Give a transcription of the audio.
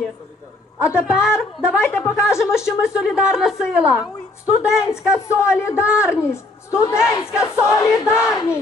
А тепер давайте покажемо, що ми солідарна сила. Студентська солідарність! Студентська солідарність!